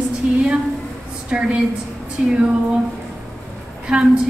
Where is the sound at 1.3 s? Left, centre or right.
Centre.